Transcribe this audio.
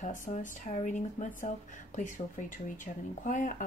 Personalized tarot reading with myself, please feel free to reach out and inquire.